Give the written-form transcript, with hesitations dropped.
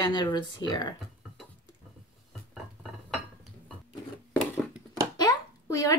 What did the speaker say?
Generous here. And we are